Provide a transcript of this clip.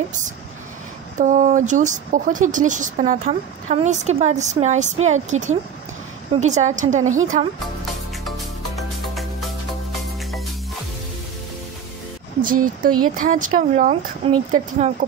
तो जूस बहुत ही डिलीशियस बना था। हमने इसके बाद इसमें आइस भी ऐड की थी क्योंकि ज़्यादा ठंडा नहीं था। जी तो ये था आज का व्लॉग। उम्मीद करती हूँ आपको।